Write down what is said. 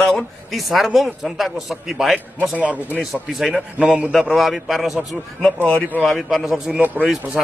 हुन्। ती सार्वभौम जनताको शक्ति बाहेक मसँग अर्को कुनै शक्ति छैन। न म मुद्दा प्रभावित पार्न सक्छु, न प्रहरी प्रभावित पार्न सक्छु, न पुलिस प्रशासन।